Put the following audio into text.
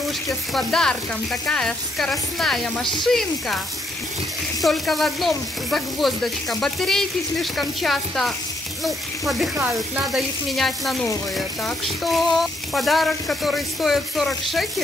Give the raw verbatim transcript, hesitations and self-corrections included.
С подарком такая скоростная машинка. Только в одном загвоздочка. Батарейки слишком часто, ну, подыхают. Надо их менять на новые. Так что подарок, который стоит сорок шекелей.